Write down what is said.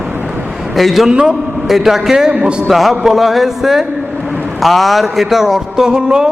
এই জন্য এটাকে মুস্তাহাব বলা হয়েছে। আর এটার অর্থ হলো